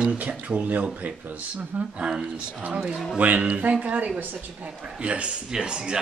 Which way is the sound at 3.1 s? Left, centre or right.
Right.